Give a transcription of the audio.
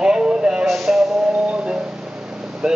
فرعون وثمود.